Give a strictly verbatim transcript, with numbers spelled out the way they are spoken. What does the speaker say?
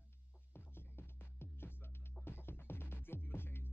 Just like that. Just like that. Give me the drop my chain.